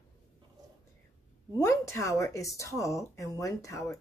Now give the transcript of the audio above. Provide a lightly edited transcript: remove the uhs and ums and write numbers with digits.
One tower is tall and one tower